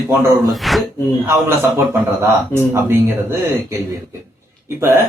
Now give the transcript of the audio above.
போன்றவர்களுக்கு அவங்கள சப்போர்ட் பண்றதா அப்படிங்கிறது கேள்வி இருக்கு. இப்ப.